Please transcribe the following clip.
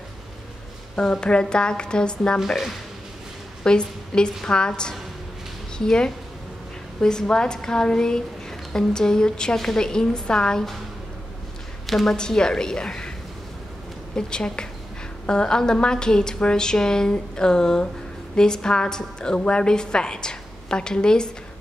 Product number with this part here with white color, and you check the inside the material. You check on the market version, this part very fat, but this